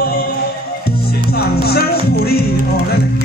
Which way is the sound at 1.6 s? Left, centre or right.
Left.